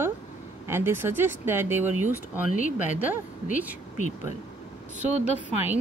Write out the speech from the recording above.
And they suggest that they were used only by the rich people. So the find